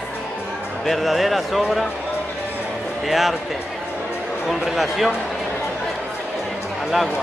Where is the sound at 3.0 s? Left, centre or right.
Centre.